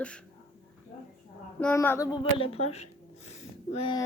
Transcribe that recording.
Normalde bu böyle yapar.